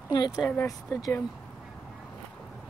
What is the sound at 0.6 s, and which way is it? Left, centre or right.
Speech, left.